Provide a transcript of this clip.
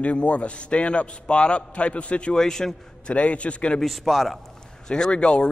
Do more of a stand-up, spot-up type of situation. Today it's just going to be spot up. So here we go. We're